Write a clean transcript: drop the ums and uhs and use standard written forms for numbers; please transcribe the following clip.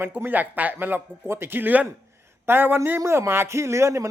มันกูไม่อยากแตะมันหรอกกูกลัวติดขี้เลื้อน แต่วันนี้เมื่อหมาขี้เลื้อนเนี่ยมัน